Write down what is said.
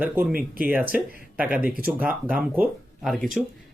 কর্মী কে আছে, টাকা দিয়ে কিছু ঘামখোর আর কিছু।